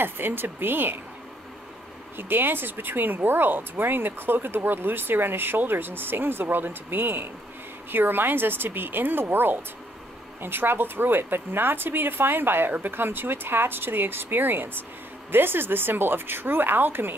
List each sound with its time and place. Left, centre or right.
0.0 s speech: right
2.1 s speech: right